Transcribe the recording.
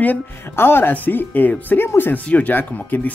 Bien, ahora sí, sería muy sencillo ya, como quien dice.